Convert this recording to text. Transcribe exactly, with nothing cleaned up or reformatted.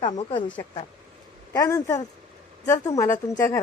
कामं करू शकता. त्यानंतर जर तुम्हाला तुमच्या घरात.